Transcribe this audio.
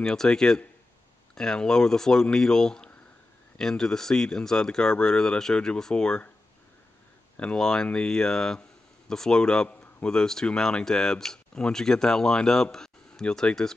And you'll take it and lower the float needle into the seat inside the carburetor that I showed you before, and line the float up with those two mounting tabs. Once you get that lined up, you'll take this